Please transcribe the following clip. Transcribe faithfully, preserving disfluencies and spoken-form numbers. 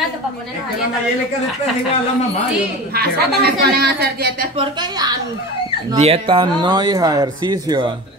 Es que la Mayeli que se pesa igual a la mamá. Sí. A mí me ponen a hacer dietas porque ya no. Dieta no, hija, ejercicio.